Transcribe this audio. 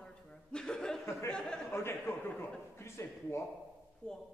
Arturo. Okay, cool. Could you say poor? Poor.